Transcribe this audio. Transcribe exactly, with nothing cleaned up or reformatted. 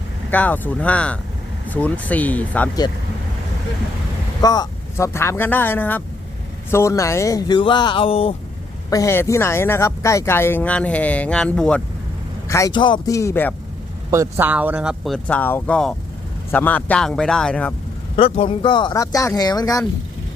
เก้าศูนย์ห้า ศูนย์สี่สามเจ็ด ก็สอบถามกันได้นะครับ โซนไหนหรือว่าเอาไปแห่ที่ไหนนะครับ ใกล้ไกลงานแห่งานบวช ใครชอบที่แบบเปิดซาวนะครับ เปิดซาวก็สามารถจ้างไปได้นะครับ รถผมก็รับจ้างแห่เหมือนกัน